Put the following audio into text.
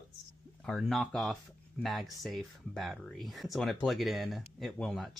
Our knockoff MagSafe battery. So when I plug it in, it will not